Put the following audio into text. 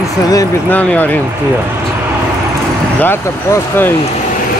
Se ne bi znali orijentirati. Zato postoji.